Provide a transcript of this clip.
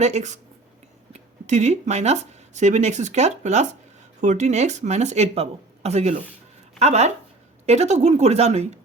X three minus seven x square plus 14 x minus eight পাবো। আচ্ছা, গেল। আবার এটা তো গুণ করে জানোই।